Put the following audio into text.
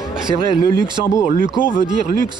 C'est vrai, le Luxembourg, Luco veut dire luxe.